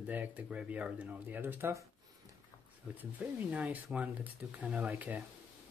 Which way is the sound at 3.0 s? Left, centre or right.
Right.